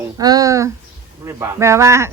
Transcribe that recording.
เออ มันเลยบาง แบบว่า